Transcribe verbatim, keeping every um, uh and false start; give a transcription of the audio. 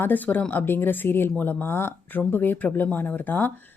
நாதஸ்வரம் அப்படிங்கிற சீரியல் மூலமாக ரொம்பவே பிரபலமானவர் தான்.